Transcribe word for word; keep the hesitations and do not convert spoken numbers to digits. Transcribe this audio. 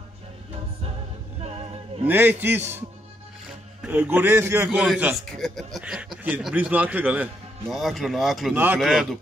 Ne tisto eh, gorenjskega konca, ki je blizu Naklega, ne? Naklo, Naklo, Naklo. Duple,.